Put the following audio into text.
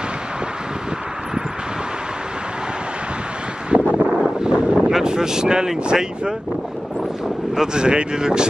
Met versnelling 7. Dat is redelijk.